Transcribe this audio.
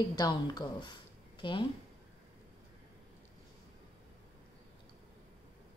Down curve. Okay.